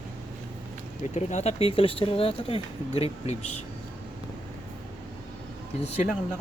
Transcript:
Ito rin ata, pickles rin ata ito eh. Grape leaves. 15 lang, ang laki.